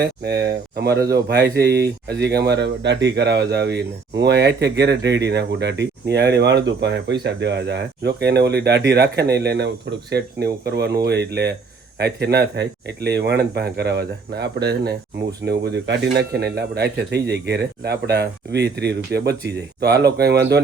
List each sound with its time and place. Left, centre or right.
0.0 s speech: right